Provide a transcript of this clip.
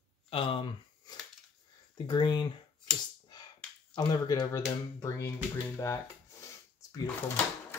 The green, just, I'll never get over them bringing the green back. It's beautiful.